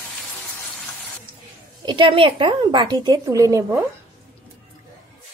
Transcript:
এটা আমি একটা বাটিতে তুলে নেব।